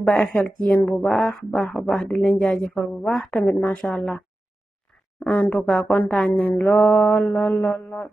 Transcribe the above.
Bàyyi xel ci yéen bu baax baax baax, di leen jaajëfal bu baax tamit, macha Allah. En tout cas kontaan nañ lool lool lool lool.